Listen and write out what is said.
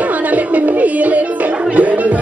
Wanna make me feel it.